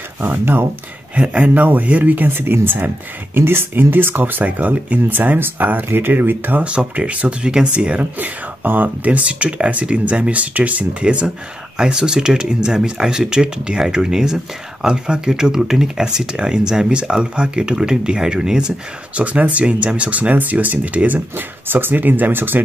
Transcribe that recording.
Now here we can see the enzyme. In this Krebs cycle, enzymes are related with the substrate. So that we can see here, then citrate acid enzyme is citrate synthase, isocitrate enzyme is isocitrate dehydrogenase, alpha ketoglutaric acid enzyme is alpha ketoglutaric dehydrogenase, succinyl CO enzyme is succinyl CO synthetase, succinate enzyme is succinate.